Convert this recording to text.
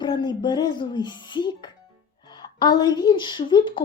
Березовий сік, але він швидко.